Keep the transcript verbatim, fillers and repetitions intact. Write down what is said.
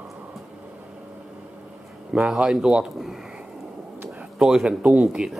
Mä hain tuolta toisen tunkin.